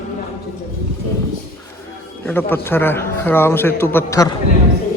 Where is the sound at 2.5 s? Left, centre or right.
Centre.